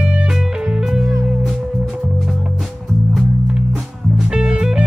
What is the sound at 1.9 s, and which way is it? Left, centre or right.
Music, centre.